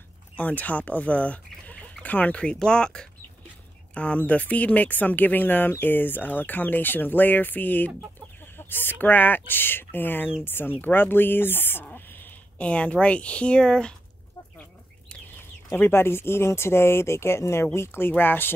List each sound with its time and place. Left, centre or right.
0.4 s speech: centre
15.7 s speech: left